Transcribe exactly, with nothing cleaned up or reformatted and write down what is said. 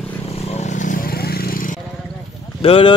Đưa đưa.